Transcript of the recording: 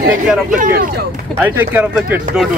Take care of the kids. I take care of the kids. Don't worry.